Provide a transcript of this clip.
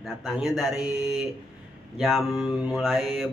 Datangnya dari jam mulai.